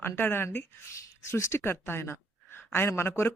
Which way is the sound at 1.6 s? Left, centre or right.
Left.